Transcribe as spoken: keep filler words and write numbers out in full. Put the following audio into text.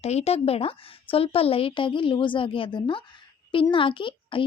ಟೈಟಾಗಿ ಬೇಡ, ಸ್ವಲ್ಪ ಲೈಟಾಗಿ ಲೂಸಾಗಿ ಅದನ್ನು ಪಿನ್ ಹಾಕಿ ಅಲ್ಲಿ.